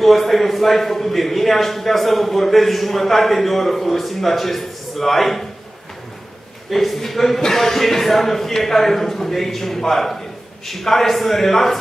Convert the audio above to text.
Ăsta e un slide făcut de mine, aș putea să vă vorbesc jumătate de oră folosind acest slide, explicându-vă ce înseamnă fiecare lucru de aici în parte și care sunt relațiile.